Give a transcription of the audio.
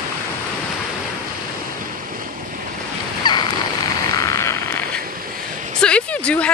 So if you do